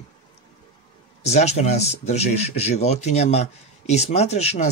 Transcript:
Zašto nas držiš životinjama i smatraš nas